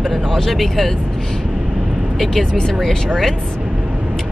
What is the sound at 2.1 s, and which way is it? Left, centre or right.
Speech, centre.